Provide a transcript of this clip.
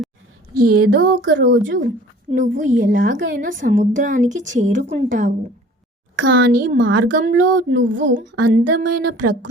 ఏదో ఒక రోజు నువ్వు ఎలాగైనా సముద్రానికి చేరుకుంటావు. కానీ మార్గంలో నువ్వు అందమైన ప్రకృతి.